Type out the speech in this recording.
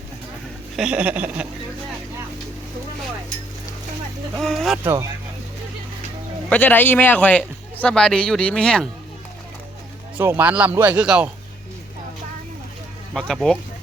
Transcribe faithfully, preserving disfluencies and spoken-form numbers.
อ้าโธ่ ไปจะไหนอีแม่ข่อยสบายดีอยู่ดีไม่แห้ง โศกหมานลำด้วยคือเก่า บักกะบก